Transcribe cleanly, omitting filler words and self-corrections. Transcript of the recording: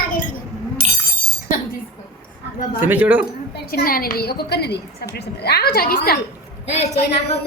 సిమి చూడు. చిన్న అనేది ఒక్కొక్కరిది సపరేట్ సపరేట్. చాకిస్తా. నాకు.